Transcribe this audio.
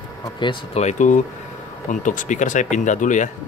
Oke, setelah itu untuk speaker saya pindah dulu ya.